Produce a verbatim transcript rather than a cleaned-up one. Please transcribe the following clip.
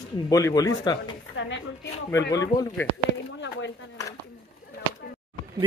Voleibolista. Voleibolista. En el último juego ¿El voleibol o qué? Le dimos la vuelta en el último. La última.